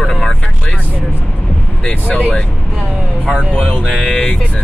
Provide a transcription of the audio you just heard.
Sort of marketplace. Market or something. They sell like hard-boiled eggs.